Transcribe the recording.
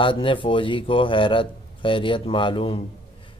ने फौजी को खैरियत मालूम।